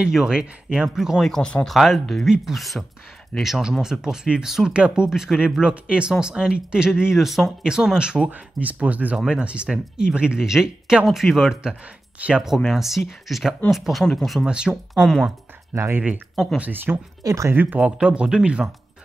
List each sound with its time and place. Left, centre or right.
0.0 s speech: centre
1.2 s speech: centre
1.7 s speech: centre
12.2 s speech: centre
12.5 s speech: centre
14.4 s speech: centre
15.7 s speech: right
16.0 s speech: centre
16.5 s speech: right
17.2 s speech: right
17.6 s speech: right